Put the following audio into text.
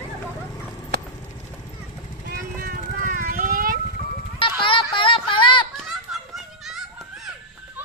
Balap, balap, balap.